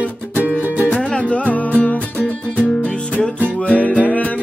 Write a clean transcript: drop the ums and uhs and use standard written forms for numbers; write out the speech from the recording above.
Elle adore, plus que tout elle aime.